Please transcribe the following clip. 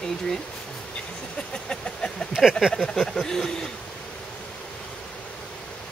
Adrian.